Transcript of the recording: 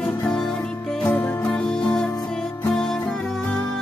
かに手渡せたなら。